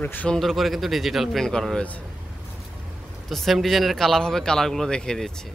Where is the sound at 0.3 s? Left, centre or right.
Centre.